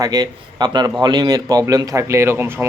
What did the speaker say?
থাকে, আপনার ভলিউমের প্রবলেম থাকলে এরকম।